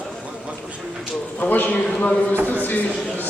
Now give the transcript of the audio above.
Впровадження регіональної інвестицій.